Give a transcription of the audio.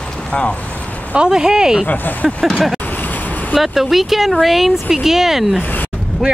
How? All the hay. Let the weekend rains begin. We